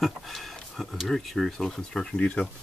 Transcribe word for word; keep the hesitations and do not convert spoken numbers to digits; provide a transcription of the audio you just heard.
A very curious little construction detail.